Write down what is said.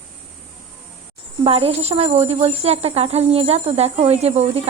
বাড়ি আসার সময় বৌদি বলছে একটা কাঁঠাল নিয়ে যা, তো দেখো ওই যে বৌদি।